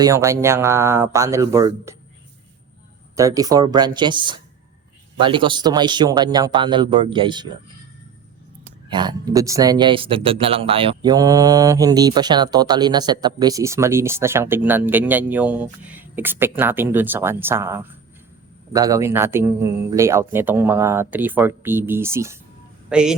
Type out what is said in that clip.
Yung kanyang panel board. 34 branches. Bali customize yung kanyang panel board, guys, yun. Yan, goods na yan, guys. Dagdag na lang tayo. Yung hindi pa siya na totally na setup, guys, is malinis na siyang tignan. Ganyan yung expect natin dun sa gagawin nating layout nitong mga 3/4 PVC. Ay,